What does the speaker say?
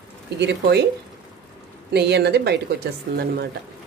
ఎగిరిపోయి నెయ్యి అన్నది బయటకు వచ్చేస్తుంది అనమాట.